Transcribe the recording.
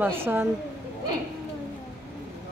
Ah sawn.